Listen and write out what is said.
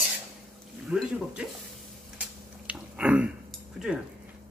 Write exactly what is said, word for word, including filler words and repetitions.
왜 이리 싱겁지? 그지?